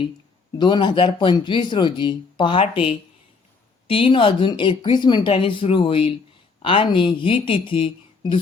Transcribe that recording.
2025 रोजी पहाटे 3 वाजून 21 मिनिटांनी सुरू होईल आणि ही तिथी.